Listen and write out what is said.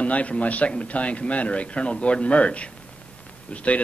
Night from my 2nd Battalion commander, a Colonel Gordon Murch, who stated